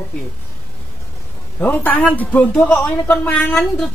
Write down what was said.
Piye? Wong tangan dibondo kok ini kon mangan terus.